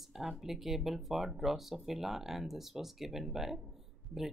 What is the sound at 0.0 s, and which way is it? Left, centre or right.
Speech, centre.